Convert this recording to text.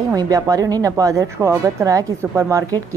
वहीं व्यापारियों ने नपा अध्यक्ष को अवगत कराया कि सुपरमार्केट की।